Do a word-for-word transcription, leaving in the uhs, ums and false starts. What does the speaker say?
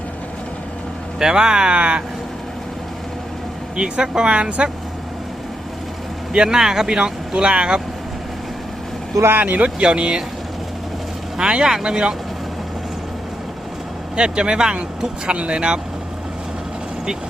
แต่ว่า อีกสักประมาณสัก เดือนหน้าครับพี่น้องตุลาครับ ตุลานี่รถเกี่ยวนี่ หายากนะพี่น้อง แทบจะไม่ว่างทุกคันเลยนะครับ ปี